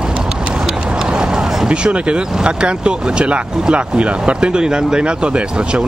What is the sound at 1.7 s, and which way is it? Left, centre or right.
Speech, right.